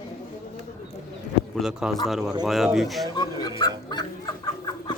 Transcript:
Burada kazlar var. Bayağı büyük.